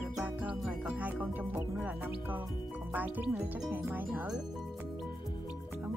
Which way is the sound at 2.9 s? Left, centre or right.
Centre.